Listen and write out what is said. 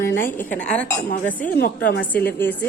নাই। এখানে আর একটা মগ আছে, এই মগটা আমার ছেলে পেয়েছে।